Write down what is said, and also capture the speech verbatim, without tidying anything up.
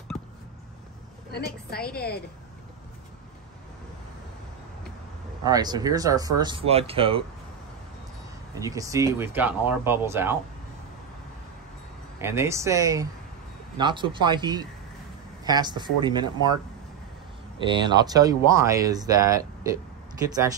I'm excited. All right, so here's our first flood coat. And you can see we've gotten all our bubbles out. And they say not to apply heat past the forty minute mark. And I'll tell you why is that it gets actually